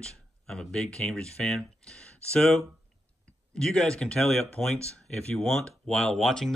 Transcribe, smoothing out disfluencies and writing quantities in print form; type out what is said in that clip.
I'm a big Cambridge fan. So you guys can tally up points if you want while watching.